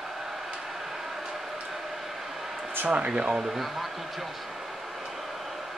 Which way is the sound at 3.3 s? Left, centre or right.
Centre.